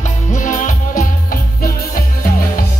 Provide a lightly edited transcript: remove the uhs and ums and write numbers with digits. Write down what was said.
Un amor así se olvida.